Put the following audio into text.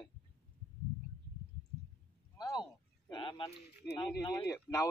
เน่า มัน นี่ นี่ นี่ เน่า